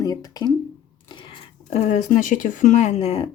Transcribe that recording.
Нитки. Значить, в мене